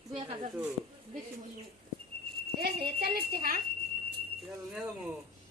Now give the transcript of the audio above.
2-1 হাজার বেশি হইল। এ হে তেলের টেহা। তেল নিয়ে যাবো।